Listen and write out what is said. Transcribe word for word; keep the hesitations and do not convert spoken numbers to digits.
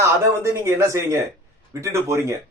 அதை வந்து நீங்க என்ன செய்யுங்க, விட்டுட்டு போறீங்க.